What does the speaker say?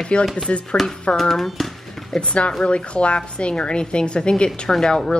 I feel like this is pretty firm. It's not really collapsing or anything, so I think it turned out really